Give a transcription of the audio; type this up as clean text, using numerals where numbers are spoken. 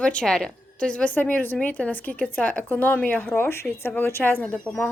Вечеря. Тобто ви самі розумієте, наскільки це економія грошей, це величезна допомога.